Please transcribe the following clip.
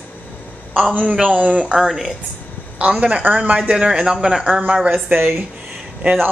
I'm gonna earn it. I'm gonna earn my dinner and I'm gonna earn my rest day. And